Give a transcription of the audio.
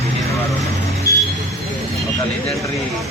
తెలియని వారు ఒక లెజెండరీ.